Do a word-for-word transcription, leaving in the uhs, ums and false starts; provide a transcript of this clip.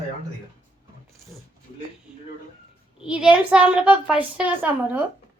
ఇదేం సాంబార్? ఫస్ట్ సాంబారు.